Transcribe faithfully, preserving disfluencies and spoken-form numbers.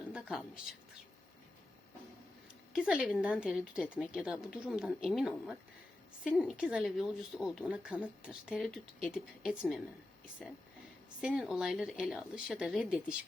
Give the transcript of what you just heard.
Kalmayacaktır. İkiz alevinden tereddüt etmek ya da bu durumdan emin olmak senin ikiz alev yolcusu olduğuna kanıttır. Tereddüt edip etmemen ise senin olayları ele alış ya da reddediş.